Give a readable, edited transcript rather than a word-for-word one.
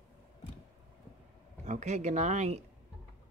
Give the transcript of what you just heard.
Okay, good night.